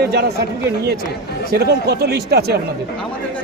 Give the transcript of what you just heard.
যারা সার্টিফিকেট নিয়েছে সেরকম কত লিস্ট আছে আপনাদের? আমাদের।